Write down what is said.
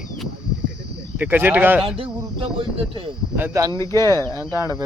తిక్క చెట్టు కాదు. అంటే ఉరుకుతా పోయిందంటే. అది అందుకే అంటాడు.